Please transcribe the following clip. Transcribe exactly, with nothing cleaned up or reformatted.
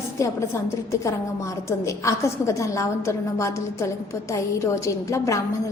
పరిస్థితి అప్పుడు సంతృప్తికరంగా మారుతుంది. ఆకస్మిక ధన లాభంతో రుణ బాధలు తొలగిపోతాయి. ఈ రోజు ఇంట్లో బ్రాహ్మణులు.